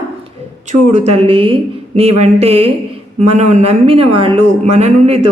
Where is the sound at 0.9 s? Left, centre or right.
Right.